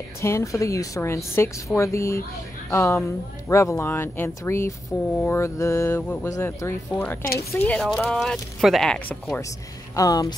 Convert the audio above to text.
10 for the Eucerin, 6 for the Revlon, and 3 for the, what was that? 3, 4? I can't see it. Hold on. For the Axe, of course.